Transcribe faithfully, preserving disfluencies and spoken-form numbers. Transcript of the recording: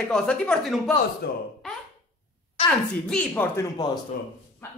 Cosa? Ti porto in un posto! Eh? Anzi, vi porto in un posto! Ma